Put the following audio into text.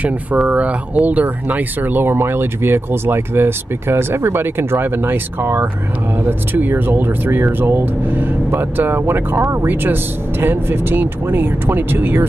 For older, nicer, lower mileage vehicles like this, because everybody can drive a nice car that's 2 years old or 3 years old. But when a car reaches 10, 15, 20, or 22 years